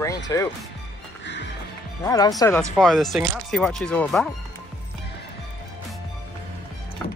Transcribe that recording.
Green too. Right, I'll say let's fire this thing up, see what she's all about.